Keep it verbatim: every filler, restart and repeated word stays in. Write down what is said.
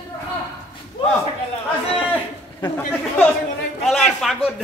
Oh, kasi! Wala, pagod.